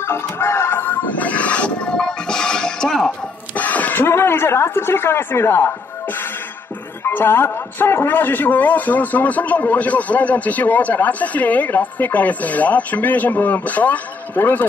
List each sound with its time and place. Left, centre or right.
0.0 s music: left; by 3.1 s centre
3.5 s speech: left
7.0 s speech: left